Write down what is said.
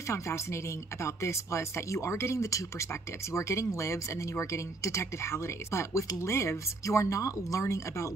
I found fascinating about this was that you are getting the two perspectives. You are getting Liv's and then you are getting Detective Halliday's. But with Liv's, you are not learning about